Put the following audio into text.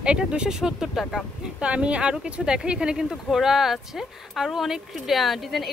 এটা 270 টাকা। তো আমি আরও কিছু দেখাই, এখানে কিন্তু ঘোড়া আছে, আরও অনেক ডিজাইন।